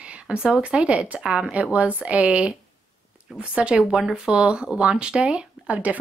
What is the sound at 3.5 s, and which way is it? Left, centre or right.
Speech, centre.